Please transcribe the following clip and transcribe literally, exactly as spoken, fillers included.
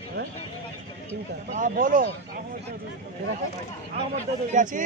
हाँ बोलो। क्या चीज?